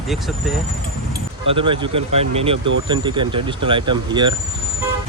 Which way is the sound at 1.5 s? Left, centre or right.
Centre.